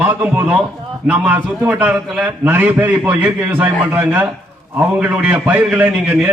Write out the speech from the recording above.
பார்க்கும் போதும் நம்ம சுத்து வட்டாரத்துல நிறைய பேர் இப்போ இயற்கை விவசாயம் பண்றாங்க. அவங்களுடைய பயிர்களை நீங்க.